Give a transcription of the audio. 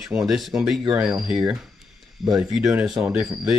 One, this is going to be ground here, but if you're doing this on a different